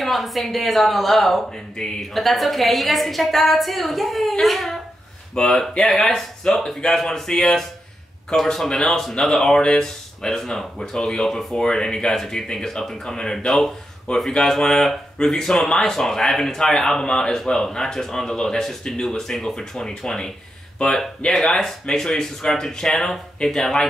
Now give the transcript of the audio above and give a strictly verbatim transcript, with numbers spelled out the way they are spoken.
Came out on the same day as On the Low. Indeed. But that's okay. You guys can check that out too. Yay! But yeah, guys, so if you guys want to see us cover something else, another artist, let us know. We're totally open for it. Any guys that you think is up and coming or dope, or if you guys want to review some of my songs, I have an entire album out as well, not just On the Low. That's just the newest single for twenty twenty. But yeah, guys, make sure you subscribe to the channel, hit that like